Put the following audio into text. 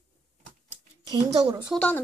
개인적으로 소다는